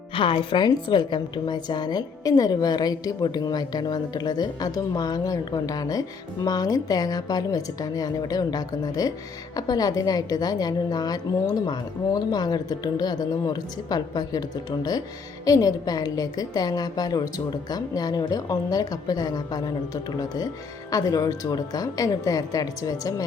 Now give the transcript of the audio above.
Hi friends, welcome to my channel. ഇന്നൊരു variety പുഡിങ്ങുമായിട്ടാണ് വന്നിട്ടുള്ളത്. അതും മാങ്ങ കൊണ്ടാണ്. മാങ്ങ തേങ്ങാപ്പാലും വെച്ചിട്ടാണ് ഞാനിവിടെ ഉണ്ടാക്കുന്നത്. അപ്പോൾ അതിനായിട്ട് ഇതാ ഞാൻ മൂന്ന് മാങ്ങ എടുത്തിട്ടുണ്ട്. അതൊന്ന് മുറിച്ച് പൾപ്പാക്കി എടുത്തിട്ടുണ്ട്. ഇനി ഒരു പാനിലേക്ക് തേങ്ങാപ്പാൽ ഒഴിച്ചു കൊടുക്കാം. ഞാനിവിടെ 1.5 കപ്പ് തേങ്ങാപ്പാലാണ് എടുത്തിട്ടുള്ളത്. അതിലൊഴിച്ചു കൊടുക്കാം. എന്നിട്ട് നേരത്തെ അടിച്ചു വെച്ച